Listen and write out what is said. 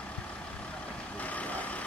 (no speech)